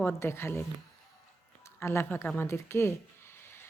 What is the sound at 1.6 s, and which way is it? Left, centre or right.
A woman's voice, left.